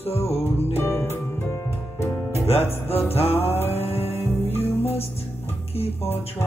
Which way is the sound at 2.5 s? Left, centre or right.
Left.